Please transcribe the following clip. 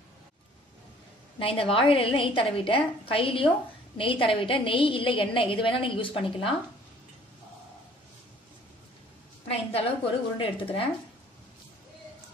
நான் இந்த வாழை இலையில நெய் தடவிட்டேன், கையிலையும் நெய் தடவிட்டேன். நெய் இல்லை எண்ணெய் எது வேணால் நீங்கள் யூஸ் பண்ணிக்கலாம். நான் இந்த அளவுக்கு ஒரு உருண்டை எடுத்துக்கிறேன்.